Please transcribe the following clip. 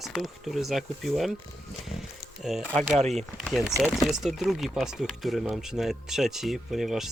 Pastuch, który zakupiłem. Agari 500. Jest to drugi pastuch, który mam, czy nawet trzeci, ponieważ